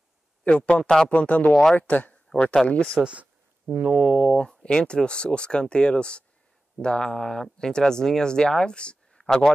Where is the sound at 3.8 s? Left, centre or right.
Right.